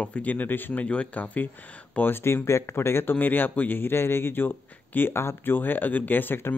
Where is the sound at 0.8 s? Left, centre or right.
Left.